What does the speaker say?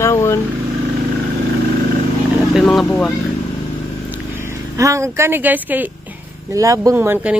Awon. Ano pa yung mga buwak. Hang kani guys kay nalabong man kani.